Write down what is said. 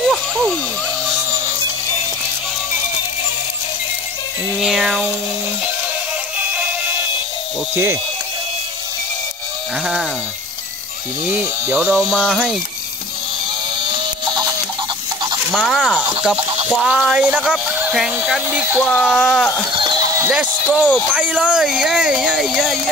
ว้าว เงี้ยว โอเค ทีนี้เดี๋ยวเรามาให้ ม้ากับควายนะครับ แข่งกันดีกว่า Let's go ไปเลยเย้เย้เย้เย้